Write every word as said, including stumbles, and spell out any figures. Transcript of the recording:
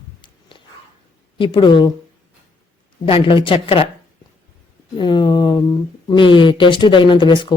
ఇప్పుడు దాంట్లో చక్కెర మీ టేస్ట్ తగినంత వేసుకో.